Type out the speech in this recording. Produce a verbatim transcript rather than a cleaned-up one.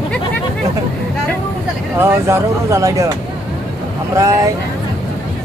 औ जारौ रौ जालायदों। ओमफ्राय।